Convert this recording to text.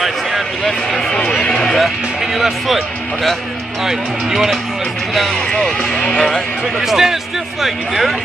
All right, stand up your left hand forward. Okay. I mean your left foot. Okay. All right. You wanna get down on your toes. All right. You're standing stiff-legged, dude.